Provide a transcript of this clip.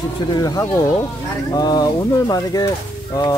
27일 하고, 오늘 만약에